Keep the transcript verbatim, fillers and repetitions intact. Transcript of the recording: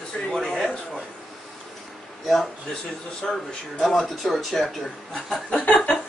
This is what he has for you. Yeah. This is the service you're doing. I want the Torah chapter.